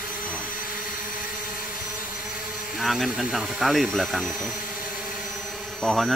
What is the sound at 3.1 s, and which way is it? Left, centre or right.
Speech, centre.